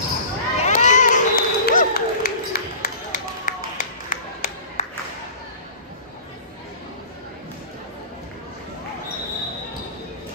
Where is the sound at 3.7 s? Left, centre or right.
Left.